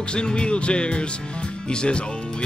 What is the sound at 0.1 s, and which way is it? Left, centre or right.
Music, left.